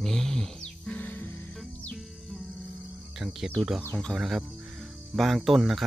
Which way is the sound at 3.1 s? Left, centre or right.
Centre.